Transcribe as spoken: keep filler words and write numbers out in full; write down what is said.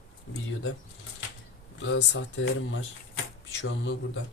Videoda. Burada da sahtelerim var. Birçoğunluğu burada.